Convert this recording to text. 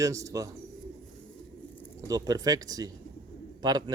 Do perfekcji. Partner.